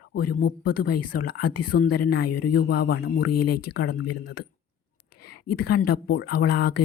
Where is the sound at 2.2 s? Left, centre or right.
Left.